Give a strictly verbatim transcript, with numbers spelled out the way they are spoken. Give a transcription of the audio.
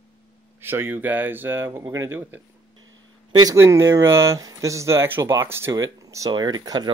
show you guys uh, what we're gonna do with it. Basically, there, uh, this is the actual box to it. So I already cut it.